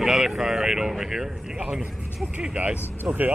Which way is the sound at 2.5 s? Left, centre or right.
Right.